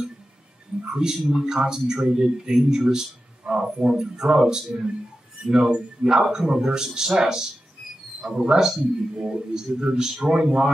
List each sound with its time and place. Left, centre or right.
0.8 s a man's voice: centre